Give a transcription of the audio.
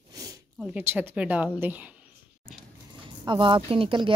और ये छत पे डाल दी। अब आपके निकल गया।